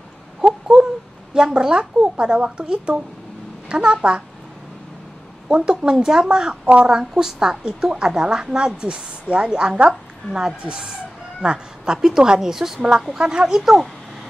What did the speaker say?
Hukum yang berlaku pada waktu itu. Kenapa? Untuk menjamah orang kusta itu adalah najis, ya, dianggap najis. Nah, tapi Tuhan Yesus melakukan hal itu.